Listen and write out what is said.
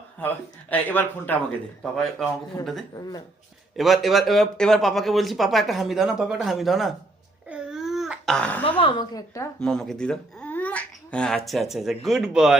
এবার ফোনটা আমাকে দে পাপা, আমাকে ফোনটা দে। না। এবার এবার এবার এবার পাপাকে বলছি, পাপা একটা হামি দাও না, পাপা একটা হামি দাও না। বাবা আমাকে একটা। মামাকে দিয়ে দাও। হ্যাঁ, আচ্ছা আচ্ছা আচ্ছা, গুড বয়।